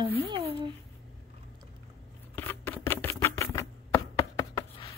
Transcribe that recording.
Come here.